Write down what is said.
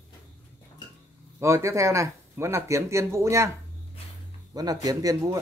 Rồi tiếp theo này, vẫn là kiếm Tiên Vũ nhá. Vẫn là kiếm Tiên Vũ.